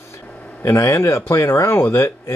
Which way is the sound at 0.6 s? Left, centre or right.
Left.